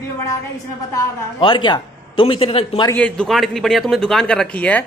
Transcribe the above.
और क्या, तुम इतने, तुम्हारी ये दुकान इतनी बढ़िया तुमने दुकान कर रखी है।